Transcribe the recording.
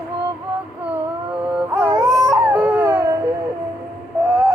বাবা গো।